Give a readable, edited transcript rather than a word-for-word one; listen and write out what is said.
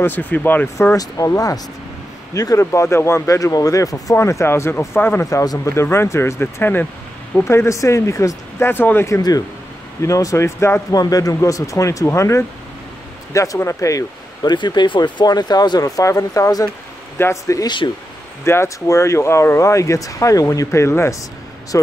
If you bought it first or last. You could have bought that one bedroom over there for $400,000 or $500,000, but the renters, the tenant, will pay the same because that's all they can do. You know, so if that one bedroom goes for $2,200, that's what we're gonna pay you. But if you pay for it $400,000 or $500,000, that's the issue. That's where your ROI gets higher when you pay less. So